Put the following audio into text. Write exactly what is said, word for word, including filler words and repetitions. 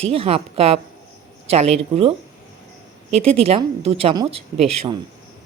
Half cup চালের গুঁড়ো, এতে দিলাম দু চামচ বেসন।